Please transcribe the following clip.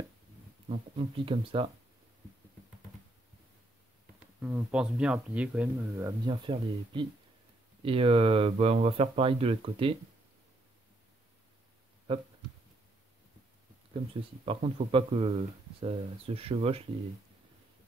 Donc on plie comme ça. On pense bien à plier quand même, à bien faire les plis. Et on va faire pareil de l'autre côté. Hop. Comme ceci. Par contre, faut pas que ça se chevauche les